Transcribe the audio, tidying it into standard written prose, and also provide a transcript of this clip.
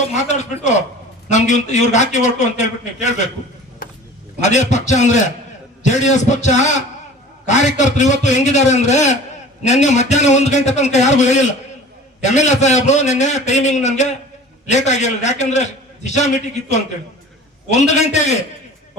ಮಾತಾಡಿಸ್ಬಿಟ್ಟು ನಮ್ಗೆ ಇವ್ರಿಗೆ ಹಾಕಿ ಓಟು ಅಂತ ಹೇಳ್ಬಿಟ್ಟು ನೀವು ಕೇಳ್ಬೇಕು. ಅದೇ ಪಕ್ಷ ಅಂದ್ರೆ ಜೆಡಿಎಸ್ ಪಕ್ಷ. ಕಾರ್ಯಕರ್ತರು ಇವತ್ತು ಹೆಂಗಿದ್ದಾರೆ ಅಂದ್ರೆ, ನಿನ್ನೆ ಮಧ್ಯಾಹ್ನ 1 ಗಂಟೆ ತನಕ ಯಾರಿಗೂ ಹೇಳಿಲ್ಲ. MLA ಸಾಹೇಬ್ರು ನಿನ್ನೆ ಟೈಮಿಂಗ್ ನನ್ಗೆ ಲೇಟ್ ಆಗಿ ಹೇಳಿದ್ರು, ಯಾಕಂದ್ರೆ ದಿಶಾ ಮೀಟಿಂಗ್ ಇತ್ತು ಅಂತೇಳಿ. 1 ಗಂಟೆಗೆ.